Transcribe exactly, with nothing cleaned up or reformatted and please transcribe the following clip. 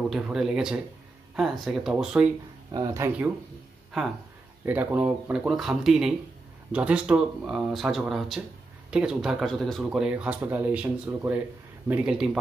উঠে পড়ে লেগেছে, হ্যাঁ, সেক্ষেত্রে অবশ্যই thank you. হ্যাঁ, এটা কোনো মানে কোনো খামতিই নেই, যথেষ্ট সাহায্য করা হচ্ছে, ঠিক আছে। উদ্ধার কার্য থেকে শুরু করে হসপিটালাইজেশন শুরু করে মেডিকেল টিম।